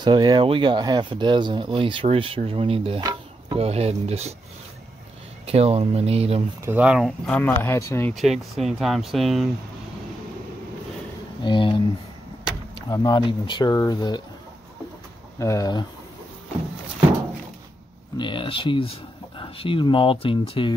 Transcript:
So yeah, we got half a dozen at least roosters. We need to go ahead and just kill them and eat them, because I'm not hatching any chicks anytime soon, and I'm not even sure that yeah, she's molting too.